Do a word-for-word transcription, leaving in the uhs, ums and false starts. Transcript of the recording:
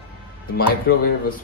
The microwave was